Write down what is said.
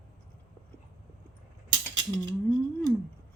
อืม